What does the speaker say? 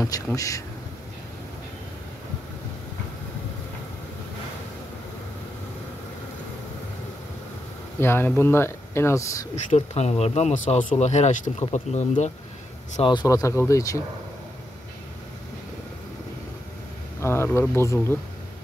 Çıkmış. Yani bunda en az 3-4 tane vardı ama sağa sola her açtım kapattığımda sağa sola takıldığı için ayarları bozuldu.